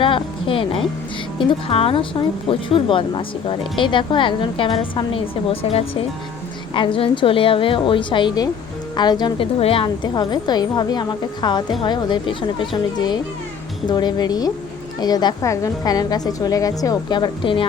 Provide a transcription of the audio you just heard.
খেয়ে নেয়, কিন্তু খাওয়ানোর সময় প্রচুর বদমাশি করে। এই দেখো একজন ক্যামেরার সামনে এসে বসে গেছে, একজন চলে যাবে ওই সাইডে, আরেকজনকে ধরে আনতে হবে। তো এইভাবেই আমাকে খাওয়াতে হয় ওদের পেছনে পেছনে যেয়ে দৌড়ে বেরিয়ে। এই যে দেখো একজন ফ্যানের কাছে চলে গেছে, ওকে আবার টেনে।